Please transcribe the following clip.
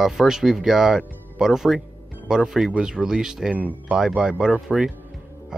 First we've got Butterfree. Butterfree was released in Bye Bye Butterfree.